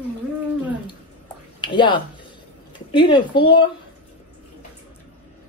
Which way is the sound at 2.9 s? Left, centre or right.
Centre.